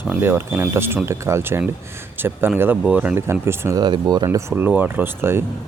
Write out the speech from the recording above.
అండి. ఎవరికైనా ఇంట్రెస్ట్ ఉంటే కాల్ చేయండి. చెప్పాను కదా బోర్ అండి, కనిపిస్తుంది కదా అది బోర్ అండి. ఫుల్ వాటర్ వస్తాయి.